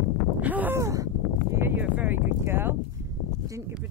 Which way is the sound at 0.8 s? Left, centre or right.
Right.